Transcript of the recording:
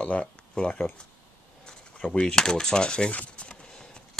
Like that, like a Ouija board type thing.